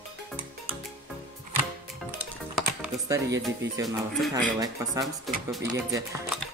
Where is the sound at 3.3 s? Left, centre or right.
Centre.